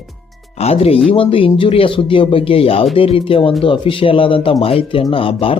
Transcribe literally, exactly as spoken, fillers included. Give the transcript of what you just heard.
ಆದರೆ ಈ ಒಂದು ಇಂಜುರಿಯ ಸುದ್ದಿಯ ಬಗ್ಗೆ ಯಾವುದೇ ರೀತಿಯ ಒಂದು ಅಫಿಷಿಯಲ್ ಆದಂಥ ಮಾಹಿತಿಯನ್ನು ಭಾರತ.